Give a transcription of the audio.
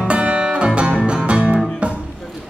(no speech)